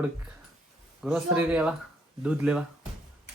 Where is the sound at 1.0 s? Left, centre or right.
Centre.